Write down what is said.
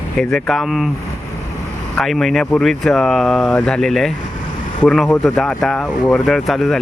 हे जे काम काही महिन्यापूर्वीच झालेलं आहे, पूर्ण होत होता, आता वर्दळ चालू झाली.